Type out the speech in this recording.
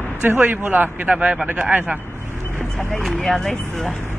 最后一步了，给大白把这个按上。穿个雨衣要累死了。